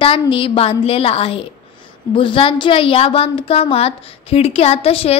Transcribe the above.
विटांनी बांधलेला आहे. बुरुजांच्या या बांधकामात खिडक्या तसेच.